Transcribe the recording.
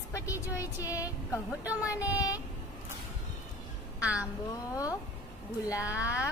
વનસ્પતિ જોઈ છે? કહો તો મને. આંબો, ગુલાબ.